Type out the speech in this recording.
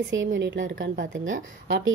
Same யூனிட்டில் இருக்கான்னு பார்த்துங்க. அப்படி.